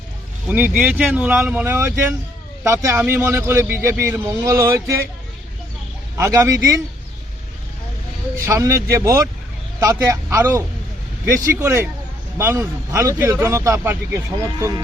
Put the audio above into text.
উনি দিয়েছেন, উনার মনে হয়েছেন, তাতে আমি মনে করি বিজেপির মঙ্গল হয়েছে। আগামী দিন সামনের যে ভোট, তাতে আরও বেশি করে মানুষ ভারতীয় জনতা পার্টিকে সমর্থন।